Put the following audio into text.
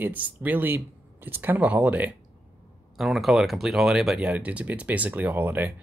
It's kind of a holiday. I don't want to call it a complete holiday, but yeah, it's basically a holiday.